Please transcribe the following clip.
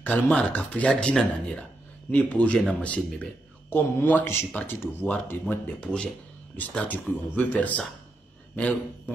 Kalmara ka fiya dina nanera ni projet na mase mebe comme moi qui suis parti te voir, te mettre des projets, le statut qu'on veut faire ça. Mais.